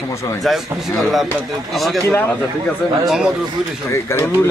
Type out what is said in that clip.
যাই হোক, আল্লাহ আপনাদের কৃষিকাজ। আচ্ছা, ঠিক আছে। মোহাম্মদ রফিকুল ইসলাম।